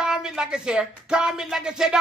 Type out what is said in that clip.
Comment, like, and share. Comment, like, and share.